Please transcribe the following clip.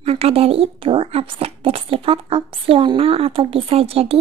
Maka dari itu, abstrak bersifat opsional atau bisa jadi